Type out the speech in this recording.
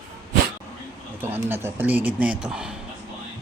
Itong ano na to, paligid na ito.